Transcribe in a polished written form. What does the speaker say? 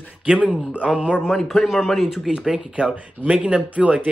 Giving more money, putting more money in 2K's bank account, making them feel like they